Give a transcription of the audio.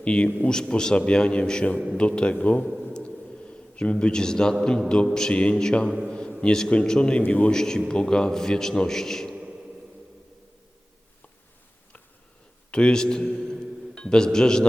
I usposabianiem się do tego, żeby być zdatnym do przyjęcia nieskończonej miłości Boga w wieczności. To jest bezbrzeżna